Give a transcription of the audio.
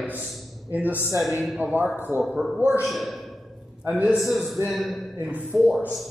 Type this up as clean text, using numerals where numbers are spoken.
In the setting of our corporate worship. And this has been enforced.